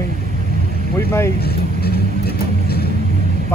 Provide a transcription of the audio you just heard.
We made